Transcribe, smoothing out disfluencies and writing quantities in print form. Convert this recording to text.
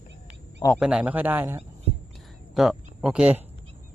ออกไปไหนไม่ค่อยได้นะฮะ ก็โอเค